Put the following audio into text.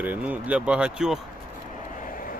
Ну, для багатьох.